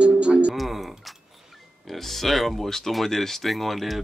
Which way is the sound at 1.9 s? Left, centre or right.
Centre.